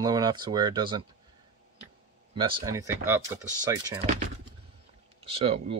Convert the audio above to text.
Low enough to where it doesn't mess anything up with the sight channel. So we will